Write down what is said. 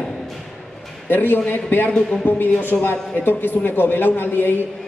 Herri honek behar du konponbide oso bat etorkizuneko belaunaldiei.